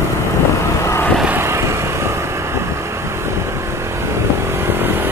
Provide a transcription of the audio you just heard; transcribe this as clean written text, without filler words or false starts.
(no speech)